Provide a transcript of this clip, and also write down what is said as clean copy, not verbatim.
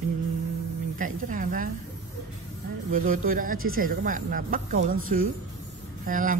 Mình cạy chất hàn ra. Đấy, vừa rồi tôi đã chia sẻ cho các bạn là bắc cầu răng sứ hay là làm.